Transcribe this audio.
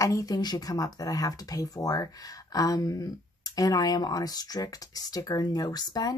anything should come up that I have to pay for. And I am on a strict sticker no spend.